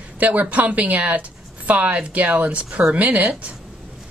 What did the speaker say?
That we're pumping at 5 gallons per minute.